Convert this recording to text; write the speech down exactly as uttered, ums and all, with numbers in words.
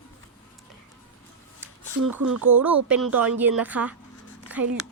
คุณคุณโกโร่เป็นตอนเย็นนะคะ ใคร